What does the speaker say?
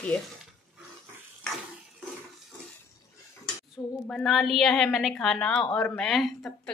ये सो बना लिया है मैंने खाना और मैं तब तक।